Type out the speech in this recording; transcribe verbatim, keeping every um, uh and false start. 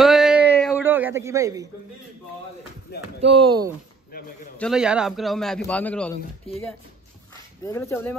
ओए, आउट हो गया तकी भाई भी। तो चलो यार, आप कराओ, मैं अभी बाद में करवा दूंगा, ठीक है। देख लो चवले।